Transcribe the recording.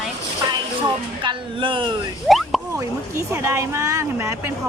ไปชมกันเลย โอ้ยเมื่อกี้เสียดายมากเห็นไหมเป็น